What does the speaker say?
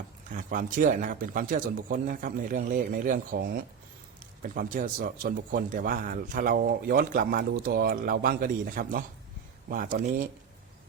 ความเชื่อนะครับเป็นความเชื่อส่วนบุคคลนะครับ ในเรื่องเลขในเรื่องของ เป็นความเชื่อส่วนบุคคล แต่ว่าถ้าเราย้อนกลับมาดูตัวเราบ้างก็ดีนะครับเนาะ ว่าตอนนี้